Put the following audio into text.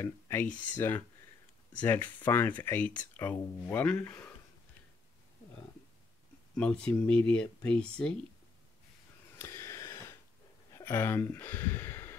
An Acer Z5801 multimedia PC.